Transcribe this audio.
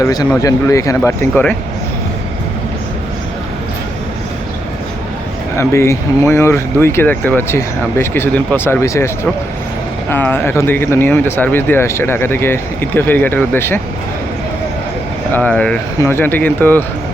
সার্ভিসের নৌযানগুলো এখানে বার্থিং করে। আমি ময়ূর 2কে দেখতে পাচ্ছি, বেশ কিছুদিন পর সার্ভিসে এসছো। এখন থেকে কিন্তু নিয়মিত সার্ভিস দিয়ে আসছে ঢাকা থেকে ঈদগাহ ফেরিঘাটের উদ্দেশ্যে। আর নৌযানটি কিন্তু